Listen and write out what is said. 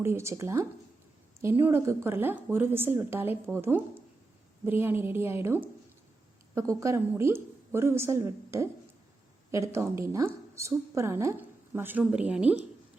மூடி வச்சுக்கலாம். என்னோடய குக்கரில் ஒரு விசில் விட்டாலே போதும், பிரியாணி ரெடி ஆகிடும். இப்போ குக்கரை மூடி ஒரு விசில் விட்டு எடுத்தோம் அப்படின்னா சூப்பரான மஷ்ரூம் பிரியாணி.